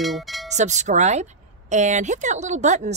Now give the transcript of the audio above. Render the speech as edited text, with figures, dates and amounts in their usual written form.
Subscribe and hit that little button.